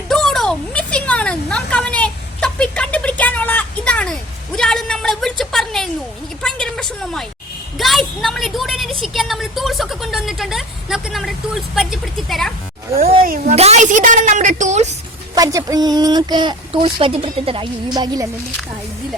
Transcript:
ഡൂഡോ missing ആണ്. നമുക്ക് അവനെ തപ്പി കണ്ടുപിടിക്കാനുള്ള ഇതാണ്. ഒരാൾ നമ്മളെ വിളിച്ചു പറഞ്ഞിരുന്നു. എനിക്ക് ഭയങ്കര വിഷമമായി. ഗൈസ്, നമ്മൾ ഡൂഡോനെ രക്ഷിക്കാൻ നമ്മൾ ടൂൾസ് ഒക്കെ കൊണ്ടുവന്നിട്ടുണ്ട്. നമുക്ക് നമ്മുടെ ടൂൾസ് പരിചയപ്പെടുത്തി തരാം. ഗൈസ്, ഇതാണ് നമ്മുടെ ടൂൾസ്. നിങ്ങൾക്ക് ടൂൾസ് പരിചയപ്പെടുത്തി തരാം. അയ്യോ, ഈ ബാഗിലല്ലല്ലോ. ആ, ഇതില.